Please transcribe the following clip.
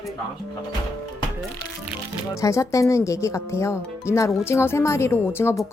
잘 샀다는 얘기 같아요. 이날 오징어 3마리로 오징어.